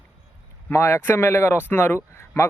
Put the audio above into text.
మా ఎక్స్ఎమ్మెల్యే గారు వస్తున్నారు. మాకు.